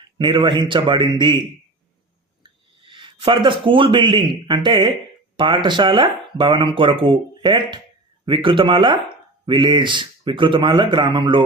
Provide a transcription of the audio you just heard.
నిర్వహించబడింది. For the school building అంటే పాఠశాల భవనం కొరకు, ఎట్ వికృతమాల విలేజ్, వికృతమాల గ్రామంలో.